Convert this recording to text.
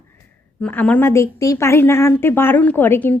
আমার মা দেখতেই পারি না, আনতে বারণ করে, কিন্তু।